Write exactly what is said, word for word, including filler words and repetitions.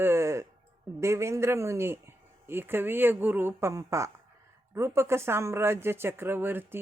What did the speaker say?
ದೇವೇಂದ್ರ ಮುನಿ, ಈ ಕವಿಯ ಗುರು ಪಂಪ. ರೂಪಕ ಸಾಮ್ರಾಜ್ಯ ಚಕ್ರವರ್ತಿ.